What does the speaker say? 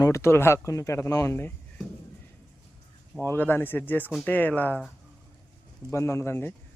నోటితో లాక్కుని పెడుతున్నామండి. మామూలుగా దాన్ని సెట్ చేసుకుంటే ఇలా ఇబ్బంది ఉండదండి.